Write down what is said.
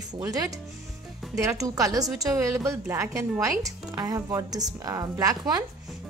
Foldit. There are two colors which are available, black and white. I have bought this black one.